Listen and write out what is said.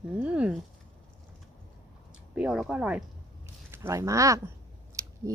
เปรี้ยวแล้วก็อร่อย อร่อยมาก